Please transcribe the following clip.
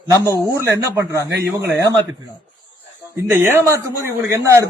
நம்ம ஊர்ல என்ன பண்றாங்க, இவங்களை ஏமாத்திட்டு இருக்காங்க. இந்த ஏமாத்தும் போது இவங்களுக்கு என்ன ஆகுது?